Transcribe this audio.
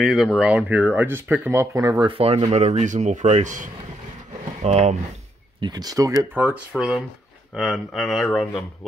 Any of them around here. I just pick them up whenever I find them at a reasonable price. You can still get parts for them, and I run them.